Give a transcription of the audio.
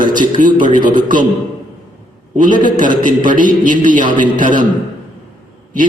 வளர்ச்சிக்கு வழிவகுக்கும். உலக தரத்தின்படி இந்தியாவின் தரம்.